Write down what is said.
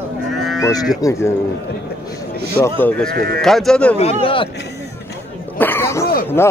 Qochgan ekan. To'xtab qochgan. Qanchada bu?